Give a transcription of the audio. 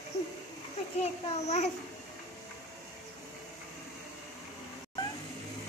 Oke, Thomas.